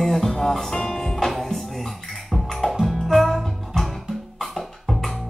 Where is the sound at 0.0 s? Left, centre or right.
Centre.